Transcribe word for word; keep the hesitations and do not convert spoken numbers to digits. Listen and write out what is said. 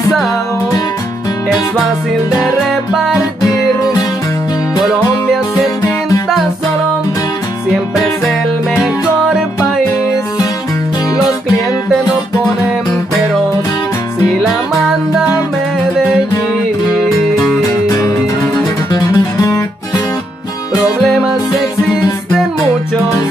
Es fácil de repartir. Colombia se pinta solo, siempre es el mejor país. Los clientes no ponen peros si la manda Medellín. Problemas existen muchos.